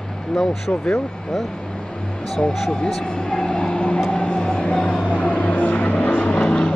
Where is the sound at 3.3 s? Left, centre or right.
Centre.